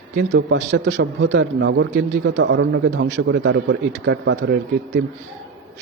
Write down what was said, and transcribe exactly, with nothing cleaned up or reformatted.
কিন্তু পাশ্চাত্য সভ্যতার নগরকেন্দ্রিকতা অরণ্যকে ধ্বংস করে তার উপর ইট কাঠ পাথরের কৃত্রিম।